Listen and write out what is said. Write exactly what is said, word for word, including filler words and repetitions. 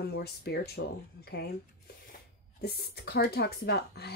More spiritual, okay? This card talks about